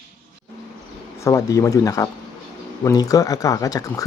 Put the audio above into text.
สวัสดีมาอยู่นะครับ วันนี้ก็อากาศก็จะค